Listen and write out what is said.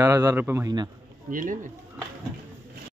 4000 रुपये महीना। ये ले ले।